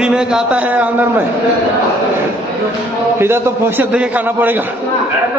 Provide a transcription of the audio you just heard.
में आता है अंदर में, इधर तो पैसा देके खाना पड़ेगा।